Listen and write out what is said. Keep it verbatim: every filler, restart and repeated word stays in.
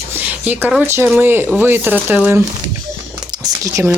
І, короче, ми витратили. Скільки ми